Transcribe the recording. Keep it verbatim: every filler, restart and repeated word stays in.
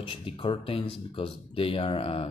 The curtains because they are uh,